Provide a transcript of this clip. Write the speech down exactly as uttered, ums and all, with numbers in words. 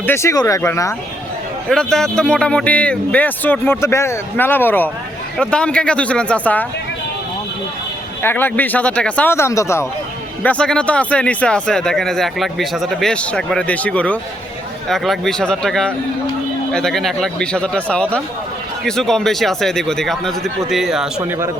দেশি গরু একবার না, এটাতে তো মোটামুটি বেশ চোট মোট তো বে- মেলা বড়। এটার দাম কেন তুলছিলেন চাচা? এক লাখ বিশ হাজার টাকা চাওয়া দাম তো, তাও বেচা কেনা তো আছে, নিচে আছে। দেখেন এই যে এক লাখ বিশ হাজার টাকা, বেশ একবারে দেশি গরু, এক লাখ বিশ হাজার টাকা। এই দেখেন এক লাখ বিশ হাজার টাকা চাওয়া দাম, কিছু কম বেশি আছে এদিক ওদিক। আপনার যদি প্রতি আহ, শনিবার।